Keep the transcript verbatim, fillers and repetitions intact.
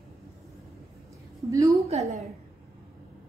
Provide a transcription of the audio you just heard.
Blue color.